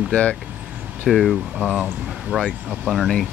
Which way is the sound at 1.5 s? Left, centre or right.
Right.